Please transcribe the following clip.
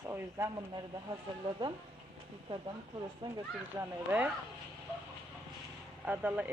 O yüzden bunları da hazırladım. Yıkadım, kurusun, götüreceğim eve. Adala.